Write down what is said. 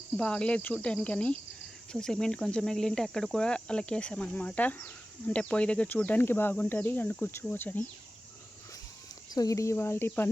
బాగలేదు చూడటానికని. So cement కొంచెం మిగిలింటే అక్కడ కూడా అలకేసామన్నమాట. అంటే పొయ్యి దగ్గర చూడడానికి బాగుంటుంది అండ్ కూర్చోవచ్చని. సో ఇది ఇవాళ పని.